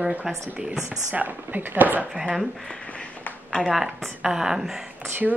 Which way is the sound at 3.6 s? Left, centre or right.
Centre.